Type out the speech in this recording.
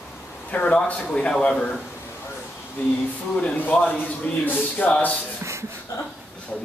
Paradoxically, however, the food and bodies being discussed.